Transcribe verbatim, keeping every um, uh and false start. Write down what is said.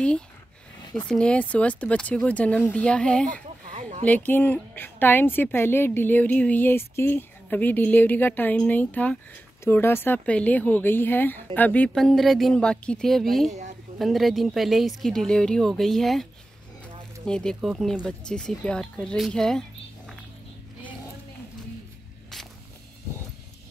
इसने स्वस्थ बच्चे को जन्म दिया है, लेकिन टाइम से पहले डिलीवरी हुई है इसकी। अभी डिलीवरी का टाइम नहीं था, थोड़ा सा पहले हो गई है। अभी पंद्रह दिन बाकी थे, अभी पंद्रह दिन पहले इसकी डिलीवरी हो गई है। ये देखो अपने बच्चे से प्यार कर रही है।